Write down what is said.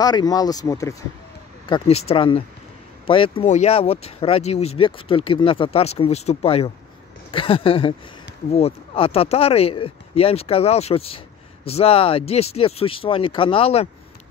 Мало смотрят, как ни странно. Поэтому я вот ради узбеков только на татарском выступаю. Вот. А татары, я им сказал, что за 10 лет существования канала.